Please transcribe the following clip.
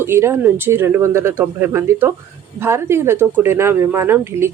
Iran నుంచి 290 మందితో భారతీయులతో కూడిన విమానం ఢిల్లీ.